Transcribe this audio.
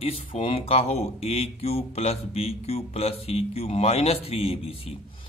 इस फॉर्म का हो, a cube plus b cube plus c cube minus 3abc।